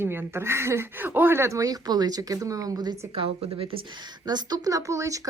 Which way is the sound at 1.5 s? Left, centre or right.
Right.